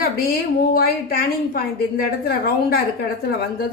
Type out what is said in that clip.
அப்படியே மூவ் ஆகி turning point இந்த இடத்துல ரவுண்டாக இருக்க இடத்துல வந்தது.